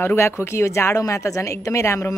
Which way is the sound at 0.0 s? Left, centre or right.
Left.